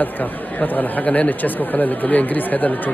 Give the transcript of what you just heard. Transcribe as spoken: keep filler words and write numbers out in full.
Mataqaana xaggan N H S oo kale la geliyo Ingiriiska hadda la joogo.